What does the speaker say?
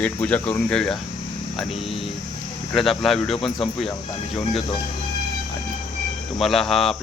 पेटपूजा करून घेऊया आणि इकडेच आपला हा व्हिडिओ पण संपूया. मग आम्ही जेवून घेतो आणि तुम्हाला हा आपला.